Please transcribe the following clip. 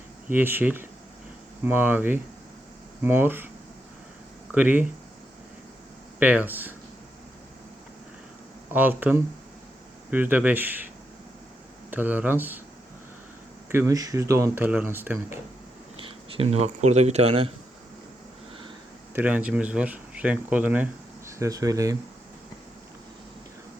Yeşil, mavi, mor, gri, beyaz. Altın %5 tolerans, gümüş %10 tolerans demek. Şimdi bak, burada bir tane direncimiz var. Renk kodu ne? Size söyleyeyim.